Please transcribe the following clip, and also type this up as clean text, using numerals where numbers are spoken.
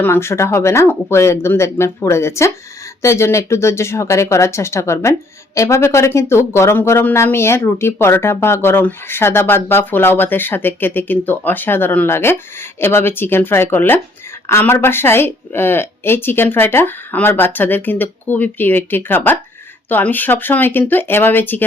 মাংসটা হবে না, উপরে একদম দেখবেন পুড়ে গেছে। তো এই জন্য একটু ধৈর্য সহকারে করার চেষ্টা করবেন। এভাবে করে কিন্তু গরম গরম নামিয়ে রুটি, পরোটা বা গরম সাদা ভাত বা পোলাও ভাতের সাথে খেতে কিন্তু অসাধারণ লাগে এভাবে চিকেন ফ্রাই করলে। আমার বাসায় এই চিকেন ফ্রাইটা আমার বাচ্চাদের কিন্তু খুবই প্রিয় একটি খাবার। তো আমি সব সময় কিন্তু এভাবে চিকেন